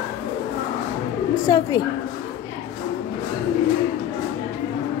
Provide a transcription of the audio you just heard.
Sophie.